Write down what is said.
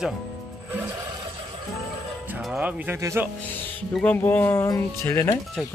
자, 이 상태에서 요거 한번 젤레네? 자,